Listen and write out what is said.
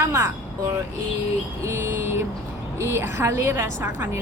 Or ihalira sa kanila.